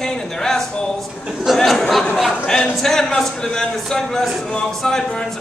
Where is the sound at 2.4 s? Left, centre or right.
Centre.